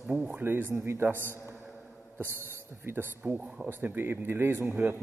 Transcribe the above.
Buch lesen, wie das Buch, aus dem wir eben die Lesung hörten.